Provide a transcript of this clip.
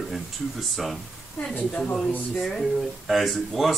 And to the Son, And to the Holy Spirit. As it was.